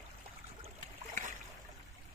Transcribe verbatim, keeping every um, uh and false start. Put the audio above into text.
(no speech)